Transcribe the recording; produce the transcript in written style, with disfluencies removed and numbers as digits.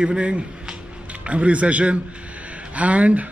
Evening, every session, and